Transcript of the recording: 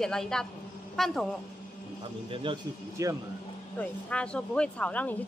捡了一大桶，半桶。他明天要去福建了。对，他说不会炒，让你去。